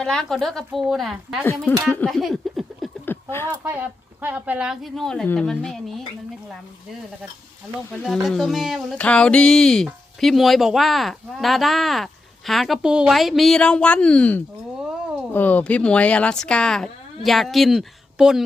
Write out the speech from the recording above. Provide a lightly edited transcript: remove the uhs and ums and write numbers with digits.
ล้างก่อนเด้อกระปูน่ะล้างยังไม่ยากเลย เพราะว่าค่อยเอาไปล้างที่โน่นแหละแต่มันไม่อันนี้มันไม่ลำเด้อแล้วก็เอาลงไปเลยแต่ตัวแม่บ่เลย ข่าวดี พี่หมวยบอกว่า ดาด้าหากระปูไว้มีรางวัล โอ้ เออ พี่หมวยอลาสก้า อยากกินป่น